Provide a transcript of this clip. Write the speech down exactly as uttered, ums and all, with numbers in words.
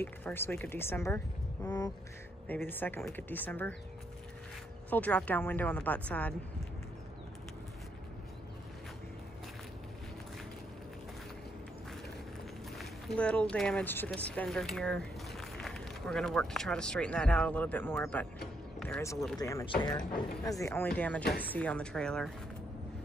First week of December. Oh, maybe the second week of December. Full drop down window on the butt side. Little damage to this fender here. We're gonna work to try to straighten that out a little bit more, but there is a little damage there. That's the only damage I see on the trailer.